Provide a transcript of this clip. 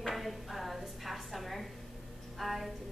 Went this past summer. I did.